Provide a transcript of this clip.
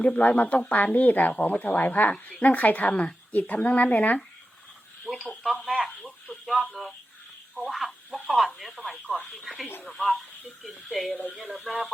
เรียบร้อยมันต้องปาณีตอ่ะของไปถวายพระนั่นใครทำอ่ะ จิตทำทั้งนั้นเลยนะ อุ้ยถูกต้องแม่อุ้ยสุดยอดเลย เพราะว่าเมื่อก่อนเนี้ยสมัยก่อนที่แบบว่าที่กินเจอะไรเงี้ยแล้วแม่